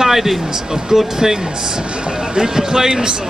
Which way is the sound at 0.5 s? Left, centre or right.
Right.